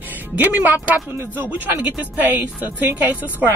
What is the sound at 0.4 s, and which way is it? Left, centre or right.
Speech, right.